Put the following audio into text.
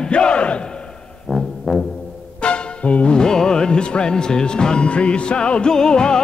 Buren! Who would his friends, his country sell? Do